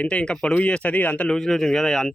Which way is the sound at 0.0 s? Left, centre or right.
Centre.